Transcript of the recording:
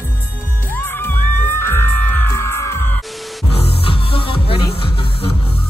Ready?